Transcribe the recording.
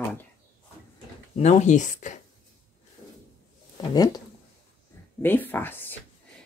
Olha, não risca. Tá vendo? Bem fácil.